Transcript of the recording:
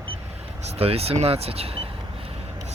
118.